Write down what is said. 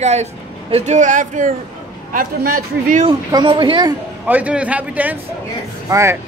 Guys, let's do it after match review. Come over here. Oh, he's doing his happy dance? Yes. All right.